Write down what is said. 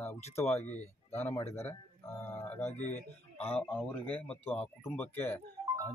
ಉಚಿತವಾಗಿ ದಾನ ಮಾಡಿದ್ದಾರೆ. ಹಾಗಾಗಿ ಅವರಿಗೆ ಮತ್ತು ಆ ಕುಟುಂಬಕ್ಕೆ.